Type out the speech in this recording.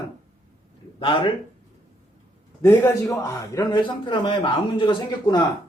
나를 내가 지금 이런 외상 트라우마에 마음 문제가 생겼구나.